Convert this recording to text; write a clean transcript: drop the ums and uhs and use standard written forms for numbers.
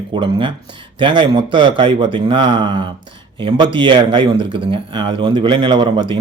கூடமுங்க. தேங்காய் மொத்த காய் பார்த்திங்கன்னா 85,000 காய் வந்திருக்குதுங்க. அதில் வந்து விலை நிலவரம் பார்த்திங்கன்னா.